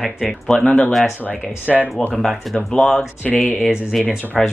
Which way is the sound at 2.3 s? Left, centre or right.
Centre.